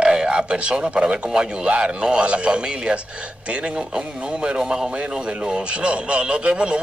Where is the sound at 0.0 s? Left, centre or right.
Centre.